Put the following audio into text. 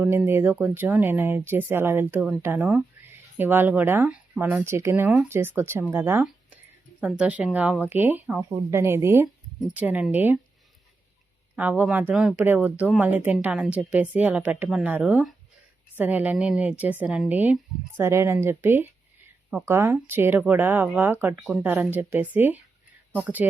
ఉండింది ఏదో కొంచెం నేను చేసి అలా వెళ్తూ ఉంటాను. ఇవాళ కూడా మనం చికెన్ చేసుకొచ్చాం కదా, సంతోషంగా అవ్వకి ఆ ఫుడ్ అనేది ఇచ్చానండి. అవ్వ మాత్రం ఇప్పుడే వద్దు మళ్ళీ తింటానని చెప్పేసి అలా పెట్టమన్నారు. సరేలని నేను ఇచ్చేసానండి. సరేనని చెప్పి ఒక చీర కూడా అవ్వ కట్టుకుంటారని చెప్పేసి ఒక చీర.